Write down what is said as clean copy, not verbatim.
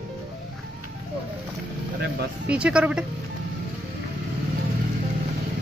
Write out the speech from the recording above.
अरे बस पीछे करो बेटा।